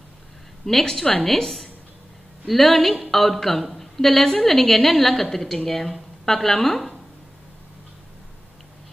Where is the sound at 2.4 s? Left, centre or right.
Centre.